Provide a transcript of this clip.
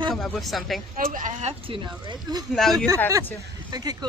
Come up with something. I have to now, right? Now you have to. Okay, cool.